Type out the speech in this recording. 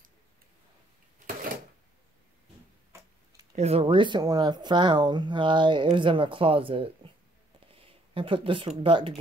Here's a recent one I found. It was in my closet. I put this back together.